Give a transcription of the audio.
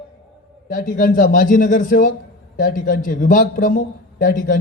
त्या ठिकाणचा माजी नगरसेवक, त्या ठिकाणचे विभाग प्रमुख, त्या ठिकाणचे.